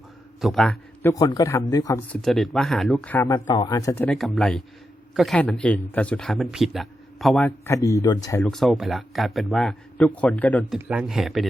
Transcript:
ถูกปะทุกคนก็ทำด้วยความสุจริตว่าหาลูกค้ามาต่ออาฉันจะได้กำไร ก็แค่นั้นเอง แต่สุดท้ายมันผิดอะเพราะว่าคดีโดนแชร์ลูกโซ่ไปแล้วกลายเป็นว่าทุกคนก็โดนติดร่างแหไปใน